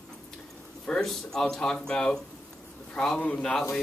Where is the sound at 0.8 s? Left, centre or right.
Centre.